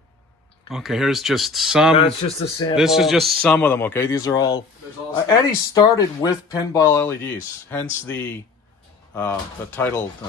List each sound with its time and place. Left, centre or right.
0.7 s a man's voice: centre
2.0 s speech: centre
2.7 s a man's voice: centre